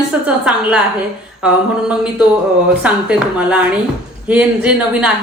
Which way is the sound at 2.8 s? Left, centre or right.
Centre.